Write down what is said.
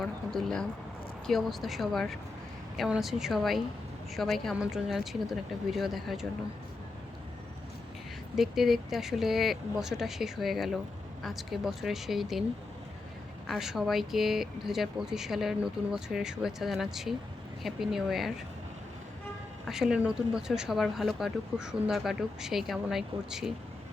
রহমতুল্লাহ। কী অবস্থা সবার? কেমন আছেন সবাই? সবাইকে আমন্ত্রণ জানাচ্ছি নতুন একটা ভিডিও দেখার জন্য। দেখতে দেখতে আসলে বছরটা শেষ হয়ে গেল। আজকে বছরের শেষ দিন। আর সবাইকে 2025 সালের নতুন বছরের শুভেচ্ছা জানাচ্ছি। Happy new year. আসলে নতুন বছর সবার ভালো কাটুক, খুব সুন্দর কাটুক, সেই কামনাই করছি।